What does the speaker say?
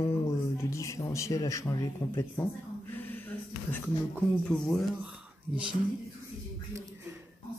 De différentiel a changé complètement parce que comme on peut voir ici,